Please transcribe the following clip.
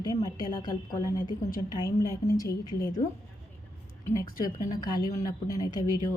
మట్టి ఎలా కలుపుకోవాలనేది కొంచెం టైం లేక నేను చేయట్లేదు. నెక్స్ట్ ఎప్పుడైనా ఖాళీ ఉన్నప్పుడు నేనైతే వీడియో.